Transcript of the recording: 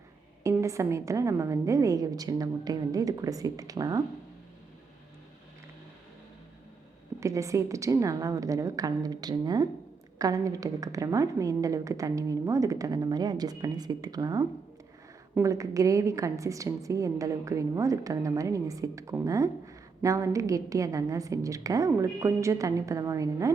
இந்த சமயத்தில் நம்ம வந்து வேக வச்சுருந்த முட்டையை வந்து இது கூட சேர்த்துக்கலாம். இப்போ இதை சேர்த்துட்டு நல்லா ஒரு தடவை கலந்து விட்டுருங்க. கலந்து விட்டதுக்கப்புறமா நம்ம எந்த அளவுக்கு தண்ணி வேணுமோ அதுக்கு தகுந்த மாதிரி அட்ஜஸ்ட் பண்ணி சேர்த்துக்கலாம். உங்களுக்கு கிரேவி கன்சிஸ்டன்சி எந்த அளவுக்கு வேணுமோ அதுக்கு தகுந்த மாதிரி நீங்கள் சேர்த்துக்கோங்க. நான் வந்து கெட்டியாக தாங்க செஞ்சுருக்கேன். உங்களுக்கு கொஞ்சம் தண்ணி பதமாக வேணும்னா